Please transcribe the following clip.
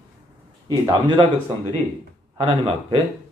이 남유다 백성들이 하나님 앞에